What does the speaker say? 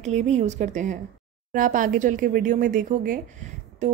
के लिए भी यूज़ करते हैं। अगर आप आगे चल के वीडियो में देखोगे तो।